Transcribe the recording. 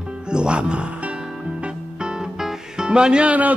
Lo ama. Mañana.